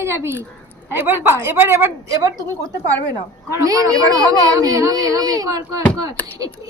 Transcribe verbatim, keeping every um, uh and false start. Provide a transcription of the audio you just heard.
যাবি। এবার বা- এবার এবার এবার তুমি করতে পারবে না। করো, করো, করো, এবার হবে, হবে, হবে, হবে, কর কর কর।